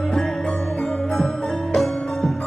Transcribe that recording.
(no speech)